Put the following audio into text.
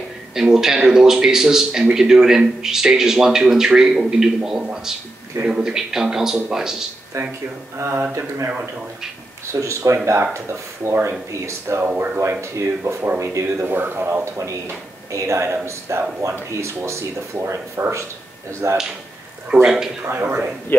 And we'll tender those pieces, and we can do it in stages 1, 2, and 3, or we can do them all at once, whatever the town council advises. Thank you. Deputy Mayor Wintoniw. So just going back to the flooring piece, though, we're going to, before we do the work on all 28 items, that one piece, we'll see the flooring first. Is that correct? Priority.